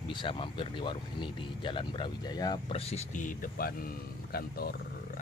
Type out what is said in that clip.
Bisa mampir di warung ini di Jalan Brawijaya, persis di depan kantor.